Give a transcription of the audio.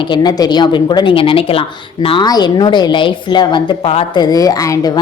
என்ன தெரியும் அப்படின்னு கூட நீங்கள் நினைக்கலாம். நான் என்னுடைய லைஃப்பில் வந்து பார்த்தது அண்டு.